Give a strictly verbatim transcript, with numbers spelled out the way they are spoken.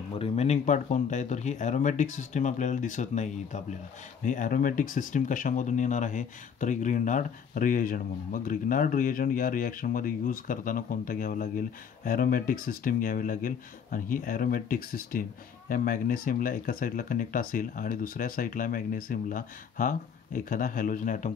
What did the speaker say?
मग remaining part कोणता आहे? तर ही ॲरोमॅटिक सिस्टीम आपल्याला दिसत नाही इथं आपल्याला. ही ॲरोमॅटिक सिस्टीम कशामधून येणार आहे? तर ग्रिग्नार्ड रिएजंट म्हणून. मग ग्रिग्नार्ड रिएजंट या रिॲक्शनमध्ये यूज करताना कोणता घ्यावं लागेल? ॲरोमॅटिक सिस्टीम घ्यावी लागेल. आणि ही ॲरोमॅटिक सिस्टीम या मॅग्नेशियमला एका साईडला कनेक्ट असेल आणि दुसऱ्या साईडला मॅग्नेशियमला हा एखादा हॅलोजन ॲटम.